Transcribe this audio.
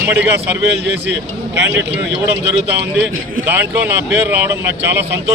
ఉమ్మడిగా సర్వేలు చేసి క్యాండిడేట్లను ఇవ్వడం జరుగుతూ ఉంది. దాంట్లో నా పేరు రావడం నాకు చాలా సంతోషం.